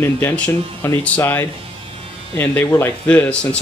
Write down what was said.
Indention on each side, and they were like this, and so